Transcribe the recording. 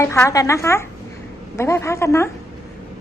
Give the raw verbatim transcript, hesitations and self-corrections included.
พระกันนะคะ บ๊ายบายพระกันนะ